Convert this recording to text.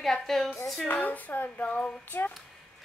Got those two.